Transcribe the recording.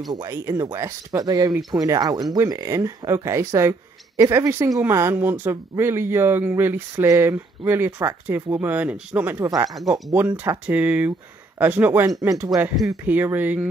Overweight in the West, but they only point it out in women. Okay, so if every single man wants a really young, really slim, really attractive woman, and she's not meant to have got one tattoo, she's not meant to wear hoop earrings.